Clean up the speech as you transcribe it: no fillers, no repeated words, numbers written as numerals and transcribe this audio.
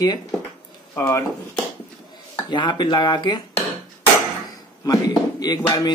और यहाँ पे लगा के मारिए, एक बार में।